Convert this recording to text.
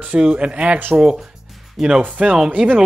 To an actual, you know, film, even a